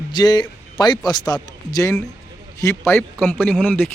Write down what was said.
जे पाईप असतात, जैन ही pipe company म्हणून देखील.